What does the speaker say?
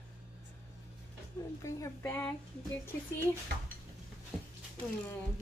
Bring her back. Your kissy.